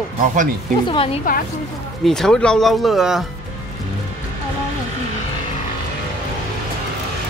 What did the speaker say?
好，换你。为什么你把它出出？你才会捞捞乐啊！捞捞乐。